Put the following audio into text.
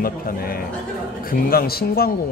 건너편에 금강 신관공원.